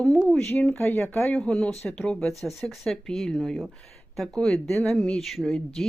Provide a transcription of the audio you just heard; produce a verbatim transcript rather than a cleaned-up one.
Тому жінка, яка його носить, робиться сексапільною, такою динамічною,